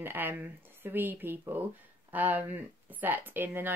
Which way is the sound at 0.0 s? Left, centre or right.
Right.